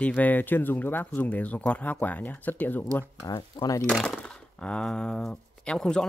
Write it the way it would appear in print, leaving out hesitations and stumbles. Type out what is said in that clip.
Thì về chuyên dùng cho bác dùng để gọt hoa quả nhá, rất tiện dụng luôn. Đấy, con này thì em không rõ.